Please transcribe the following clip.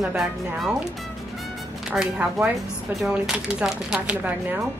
In a bag now. I already have wipes, but do I want to keep these out to pack in a bag now?